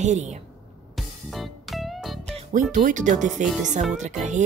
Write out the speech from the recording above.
Carreirinha. O intuito de eu ter feito essa outra carreira